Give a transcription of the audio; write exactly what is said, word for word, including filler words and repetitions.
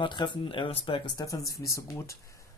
Treffen. Elversberg ist defensiv nicht so gut.